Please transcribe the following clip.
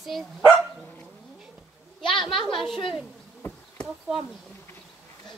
Ja, mach mal schön. Auf Form.